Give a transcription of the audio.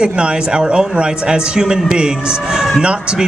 Recognize our own rights as human beings, not to be